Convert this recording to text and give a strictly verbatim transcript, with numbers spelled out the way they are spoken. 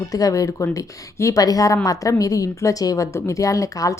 పూర్తిగా వేడుకోండి. ఈ పరిహారం మాత్రం మీరు ఇంట్లో చేయవద్దు. మిరియాలని కాల్చ.